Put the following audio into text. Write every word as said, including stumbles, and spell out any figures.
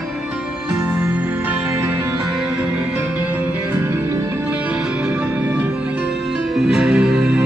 (no speech)